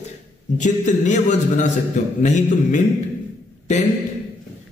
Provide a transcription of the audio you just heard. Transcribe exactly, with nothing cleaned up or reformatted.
जितने वर्ड्स बना सकते हो, नहीं तो मिंट, टेंट।